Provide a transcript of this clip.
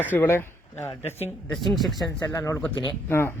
ಶಾಸ್ತ್ರಿಗಳೇ? Dressing sections ಎಲ್ಲ ನೋಡ್ಕೋತೀನಿ.